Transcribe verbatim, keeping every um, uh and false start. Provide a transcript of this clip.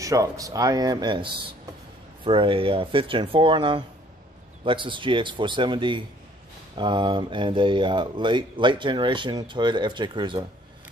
Shocks I M S for a uh, fifth gen four runner, Lexus G X four seventy, um, and a uh, late, late generation Toyota F J Cruiser.